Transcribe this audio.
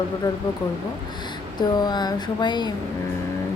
গল্প টল্প করব। তো সবাই।